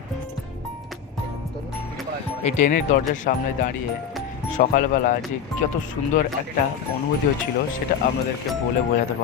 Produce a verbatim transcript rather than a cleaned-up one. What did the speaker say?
এই ট্রেনের দরজার সামনে দাঁড়িয়ে সকালবেলা যে কত সুন্দর একটা অনুভূতি হচ্ছিল, সেটা আপনাদেরকে বলে বোঝাতে পারব।